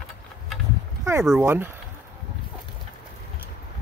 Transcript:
Hi everyone.